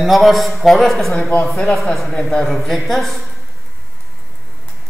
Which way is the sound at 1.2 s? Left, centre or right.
Left.